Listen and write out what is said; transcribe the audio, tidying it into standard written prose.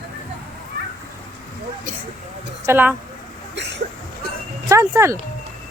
चला, चल चल.